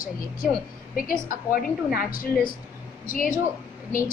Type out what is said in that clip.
चाहिए। क्यों? Because according to naturalist ये जो नेचर